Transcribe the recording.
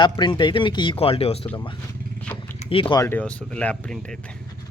Lab print అయితే మీకు ఈ క్వాలిటీ వస్తుందమ్మా, ఈ క్వాలిటీ వస్తుంది ల్యాబ్ ప్రింట్ అయితే.